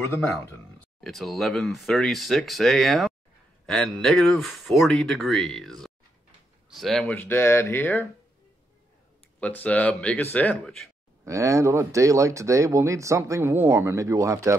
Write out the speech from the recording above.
The mountains. It's 11:36 a.m. and negative 40 degrees. Sandwich Dad here. Let's make a sandwich. And on a day like today, we'll need something warm, and maybe we'll have to have